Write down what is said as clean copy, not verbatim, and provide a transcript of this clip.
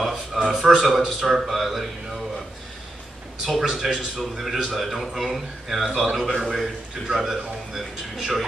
First, I'd like to start by letting you know this whole presentation is filled with images that I don't own, and I thought no better way could drive that home than to show you.